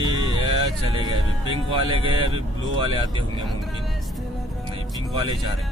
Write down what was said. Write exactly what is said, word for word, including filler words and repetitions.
ये चले गए, अभी पिंक वाले गए, अभी ब्लू वाले आते होंगे मुमकिन। नहीं, पिंक वाले जा रहे।